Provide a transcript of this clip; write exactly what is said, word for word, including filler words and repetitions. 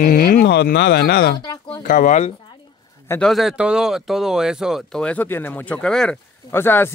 No, nada, nada. Cabal. Entonces todo, todo eso, todo eso tiene mucho que ver. O sea,